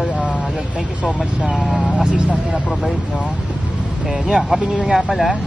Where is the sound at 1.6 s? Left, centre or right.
Centre.